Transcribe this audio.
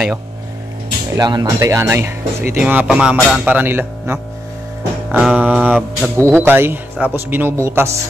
Oh. Kailangan maantay-anay. So ito yung mga pamamaraan para nila, no? Naghuhukay tapos binubutas.